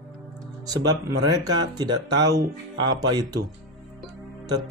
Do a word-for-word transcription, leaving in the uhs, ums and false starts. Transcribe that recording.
Sebab mereka tidak tahu apa itu.